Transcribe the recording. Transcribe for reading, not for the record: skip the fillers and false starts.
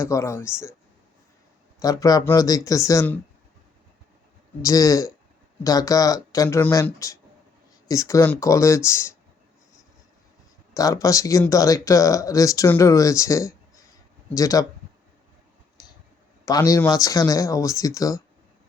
করা হয়েছে। তারপরে আপনারা দেখতেছেন যে Dhaka cantonment school and college. তার পাশে কিন্তু আরেকটা রেস্টুরেন্টও রয়েছে, যেটা পানির মাঝখানে অবস্থিত।